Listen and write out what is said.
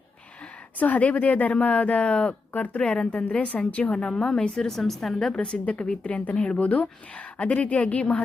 So ಹದೇ ಬದೆಯ ಧರ್ಮದ ಕರ್ತೃ ಯಾರಂತಂದರೆ ಸಂಚಿ ಹೊನ್ನಮ್ಮ, ಮೈಸೂರು ಸಂಸ್ಥಾನದ ಪ್ರಸಿದ್ಧ ಕವಿತ್ರಿ ಅಂತಲೇ ಹೇಳ್ಬೋದು. ಅದೇ ರೀತಿಯಾಗಿ.